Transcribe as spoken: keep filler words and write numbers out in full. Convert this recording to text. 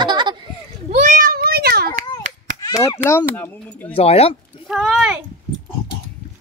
Vui không, vui nhở? Tốt lắm, giỏi lắm. Thôi.